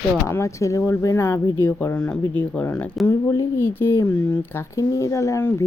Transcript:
তো আমার ছেলে বলবে না ভিডিও করো না, ভিডিও করো না। আমি বলি কি যে কাকে নিয়ে তাহলে আমি।